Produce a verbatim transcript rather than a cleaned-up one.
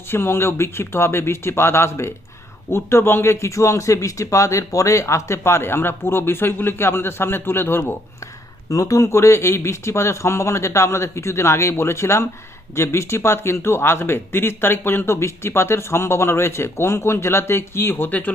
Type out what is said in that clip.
পশ্চিমবঙ্গেও বিক্ষিপ্তভাবে বৃষ্টিপাত আসবে। উত্তরবঙ্গে কিছু অংশে বৃষ্টিপাত এর পরে আসতে পারে। আমরা পুরো বিষয়গুলিকে আপনাদের সামনে তুলে ধরব। নতুন করে এই বৃষ্টিপাতের সম্ভাবনা, যেটা আপনাদের কিছুদিন আগেই বলেছিলাম যে বৃষ্টিপাত কিন্তু আসবে, তিরিশ তারিখ পর্যন্ত বৃষ্টিপাতের সম্ভাবনা রয়েছে। কোন কোন জেলাতে কি হতে চলে।